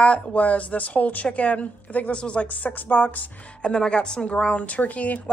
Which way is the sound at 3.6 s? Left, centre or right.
Centre.